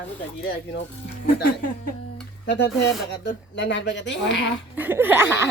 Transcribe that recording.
ตั้งแต่ทีแรกพี่นกมาได้ แทนแต่ก็นานๆไปกันเต้